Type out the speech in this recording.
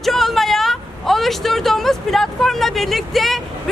Olmaya oluşturduğumuz platformla birlikte.